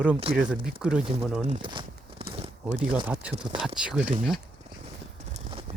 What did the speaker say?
얼음길에서 미끄러지면은 어디가 다쳐도 다치거든요.